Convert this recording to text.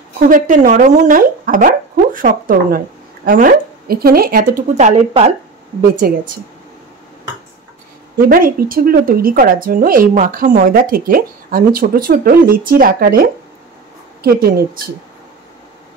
খুব একটা নরমও নয়, আবার খুব শক্তও নয়। আমার এখানে এতটুকু তালের পাল্প বেঁচে গেছে। এবার এই পিঠেগুলো তৈরি করার জন্য এই মাখা ময়দা থেকে আমি ছোট ছোট লেচির আকারে কেটে নিচ্ছি।